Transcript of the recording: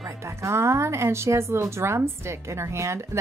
Right back on, and she has a little drumstick in her hand.